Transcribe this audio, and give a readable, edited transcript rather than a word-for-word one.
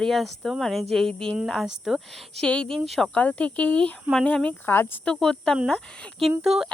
আসতো, মানে যেই দিন আসতো সেই দিন সকাল থেকেই মানে আমি কাজ তো করতাম না, কিন্তু।